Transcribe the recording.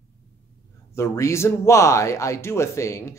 The reason why I do a thing